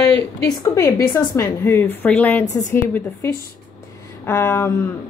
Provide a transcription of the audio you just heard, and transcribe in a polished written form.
This could be a businessman who freelances here with the fish.